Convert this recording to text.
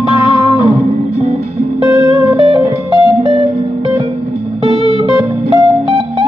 (no speech)